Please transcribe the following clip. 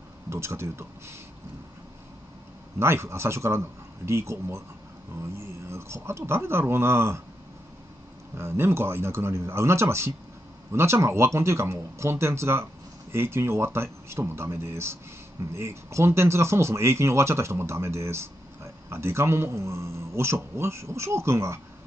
どっちかというと。ナイフ、あ、最初からリーコも、あと誰だろうな。ネムコはいなくなる。あ、うなちゃまはオワコンっていうかもうコンテンツが永久に終わった人もダメです。コンテンツがそもそも永久に終わっちゃった人もダメです。はい、あ、デカモも、おしょうくんは、